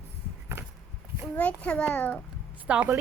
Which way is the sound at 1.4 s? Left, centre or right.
Centre.